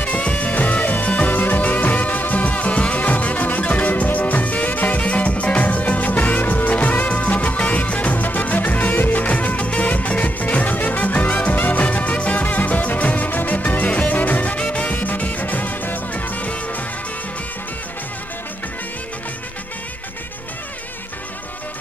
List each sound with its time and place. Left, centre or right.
0.0 s music: left